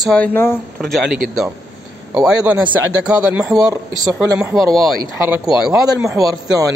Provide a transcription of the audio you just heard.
هاي هنا ترجع لي قدام. وأيضا هسه عندك هذا المحور يصحوا له محور Y، يتحرك Y، وهذا المحور الثاني.